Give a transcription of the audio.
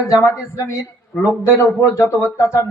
জামাত ইসলামীর লোকদের উপর যত অত্যাচার।